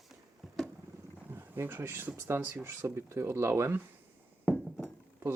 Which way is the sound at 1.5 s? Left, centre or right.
Right.